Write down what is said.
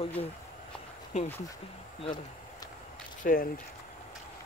ମୋର୍ friend.